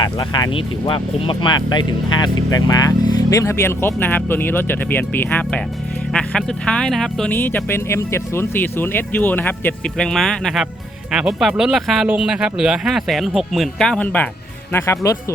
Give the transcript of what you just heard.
ทราคานี้ถือว่าคุ้มมาก ๆ ได้ถึง 50 แรงม้า เล่มทะเบียนครบนะครับ ตัวนี้รถจดทะเบียนปี 58 อ่ะคันสุดท้ายนะครับ ตัวนี้จะเป็น M7040 SU นะครับ 70 แรงม้านะครับผมปรับลดราคาลงนะครับ เหลือ 569,000 บาทนะครับรถส